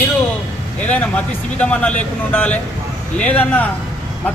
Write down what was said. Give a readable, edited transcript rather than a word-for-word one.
మీరు ఏదైనా మతి స్థిమితమన్నా లేకుండా ఉండాలి, లేదన్నా.